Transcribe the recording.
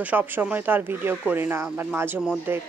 সব সময় তো আর ভিডিও করি না, বাট মাঝে মধ্যে।